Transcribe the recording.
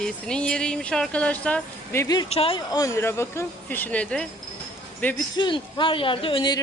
Belediyesi'nin yeriymiş arkadaşlar. Ve bir çay 10 lira, bakın fişine de. Ve bütün her yerde öneri.